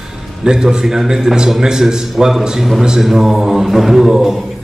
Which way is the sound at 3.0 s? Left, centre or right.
Centre.